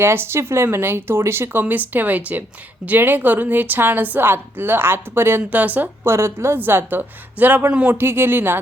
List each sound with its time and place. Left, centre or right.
0.0 s a woman's voice: right
5.4 s a woman's voice: right
6.1 s speech: right; by 7.9 s centre
7.9 s speech: right